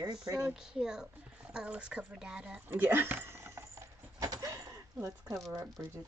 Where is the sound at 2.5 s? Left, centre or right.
Right.